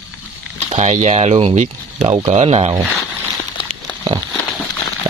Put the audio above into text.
Thay da luôn biết lâu cỡ nào.